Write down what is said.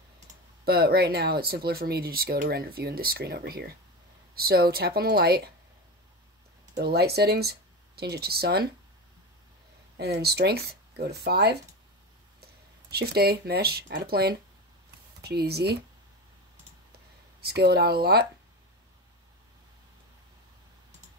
But right now it's simpler for me to just go to render view in this screen over here. So tap on the light, go to light settings, change it to sun, and then strength, go to 5, Shift A, mesh, add a plane, G, Z, scale it out a lot.